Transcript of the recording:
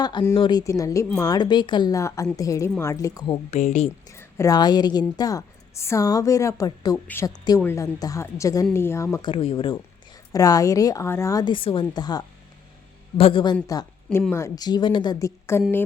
ಅನ್ನೋ ರೀತಿಯಲ್ಲಿ ಮಾಡಬೇಕಲ್ಲ ಅಂತ ಹೇಳಿ ಮಾಡಲಿಕ್ಕೆ ಹೋಗಬೇಡಿ. ರಾಯರಿಗಿಂತ 1000 ಪಟ್ಟು ಶಕ್ತಿ ಉಳ್ಳಂತಹ ಜಗನ್ನಿಯಾಮಕರು ಇವರು. ರಾಯರೇ ಆರಾಧಿಸುವಂತಹ ಭಗವಂತ ನಿಮ್ಮ ಜೀವನದ ದಿಕ್ಕನ್ನೇ.